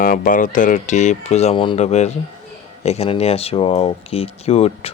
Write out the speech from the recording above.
12-13টি পূজা মণ্ডপের এখানে নিয়ে আসি। ওয়াও, কি কিউট।